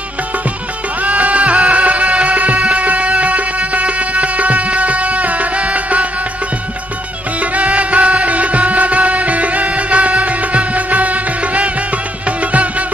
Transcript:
(no speech)